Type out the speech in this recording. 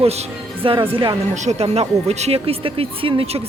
Тож зараз глянемо, що там на овочі, якийсь такий цінничок.